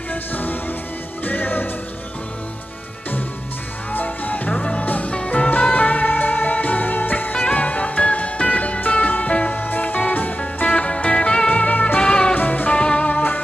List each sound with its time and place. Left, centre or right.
0.1 s music: left
4.0 s music: left
4.5 s music: left
4.8 s music: left
5.1 s music: left
5.5 s music: left
7.5 s music: left
9.6 s music: left
10.6 s music: left
11.5 s music: left
12.0 s music: left
12.4 s music: left
12.7 s music: left